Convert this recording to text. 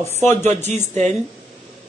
Four judges then.